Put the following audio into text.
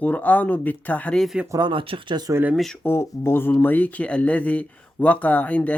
Kur'anu bit tahrifi, Kur'an açıkça söylemiş o bozulmayı ki ellezî vaka inde.